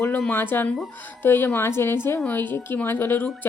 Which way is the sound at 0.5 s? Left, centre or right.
Left.